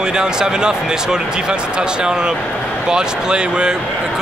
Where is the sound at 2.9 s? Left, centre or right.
Centre.